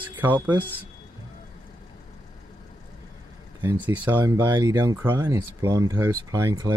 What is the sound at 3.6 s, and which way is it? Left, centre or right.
Speech, centre.